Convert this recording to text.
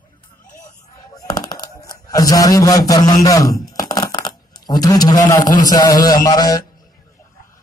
हजारीबाग प्रमंडल उत्तरी छोटा नागपुर से आए हुए हमारे।